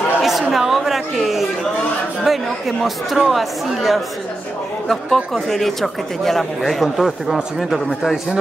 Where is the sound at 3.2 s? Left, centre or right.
Centre.